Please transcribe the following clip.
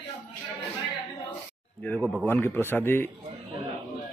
ये देखो भगवान की प्रसादी।